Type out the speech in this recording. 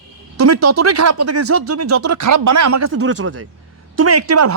তুমি ততটাই খারাপ পথে গেছো, তুমি যতটা খারাপ বানায় আমার কাছে দূরে চলে যায়। তুমি একটিবার।